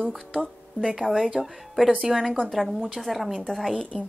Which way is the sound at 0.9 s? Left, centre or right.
Centre.